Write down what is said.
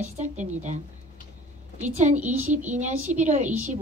시작됩니다. 2022년 11월